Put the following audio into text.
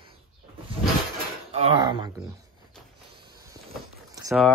Oh my goodness. So.